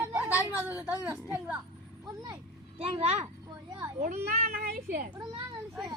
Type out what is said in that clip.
তাই মাছ, তাই মাছ, ট্যাংরা। ট্যাংরা। ওর না না হারিছে। ওর না।